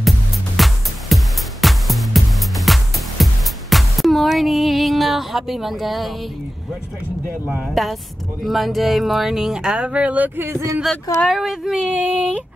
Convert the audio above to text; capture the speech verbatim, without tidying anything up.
Morning, happy Monday. Registration deadline. Best Monday morning ever. Look who's in the car with me.